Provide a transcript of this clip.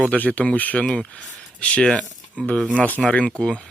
Продажі, тому що, ну, ще в нас на ринку.